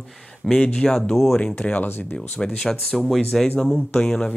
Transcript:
mediador entre elas e Deus. Você vai deixar de ser o Moisés na montanha na vida.